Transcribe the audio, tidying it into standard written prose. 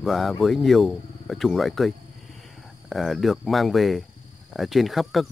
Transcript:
Và với nhiều chủng loại cây được mang về trên khắp các.